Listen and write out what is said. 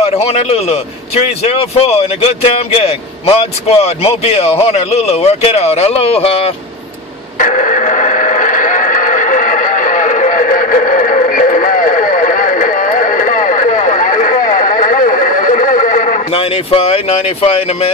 Honolulu 304 in a good time gig. Mod Squad, Mobile, Honolulu, work it out. Aloha. 95, 95 in the